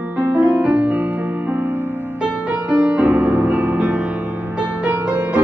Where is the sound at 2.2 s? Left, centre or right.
Centre.